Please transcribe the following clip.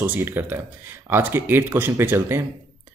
Associate करता है। आज के 8th question पे चलते हैं।